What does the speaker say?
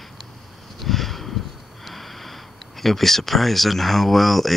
You'll be surprised on how well